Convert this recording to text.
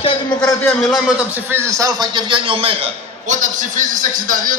Ποια δημοκρατία μιλάμε όταν ψηφίζεις Α και βγαίνει Ω; Όταν ψηφίζεις 62